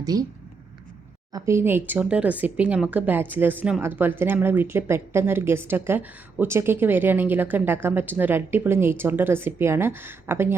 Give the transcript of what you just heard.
അപ്പോൾ ഈ നെയ്ച്ചോറിന്റെ റെസിപ്പി നമുക്ക് ബാച്ചിലേഴ്സിനും അതുപോലെ തന്നെ നമ്മളെ വീട്ടിൽ പെട്ടെന്നൊരു ഗസ്റ്റൊക്കെ ഉച്ചക്കേക്ക് വരികയാണെങ്കിലൊക്കെ ഉണ്ടാക്കാൻ പറ്റുന്ന ഒരു അടിപൊളി നെയ്ച്ചോറിന്റെ റെസിപ്പിയാണ്. അപ്പം.